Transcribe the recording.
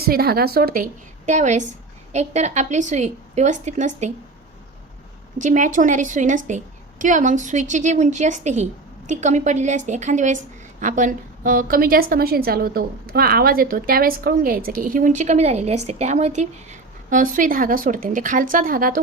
सुई धागा सोडते त्यावेळेस एकतर आपली सुई व्यवस्थित नसते, जी मॅच होणारी सुई नसते, किंवा मग सुईची जी उंची असते ही ती कमी पडलेली असते. एखाद्या वेळेस आपण कमी जास्त मशीन चालवतो किंवा आवाज येतो, त्यावेळेस कळून घ्यायचं की ही उंची कमी झालेली असते, त्यामुळे ती सुई धागा सोडते, म्हणजे खालचा धागा तो.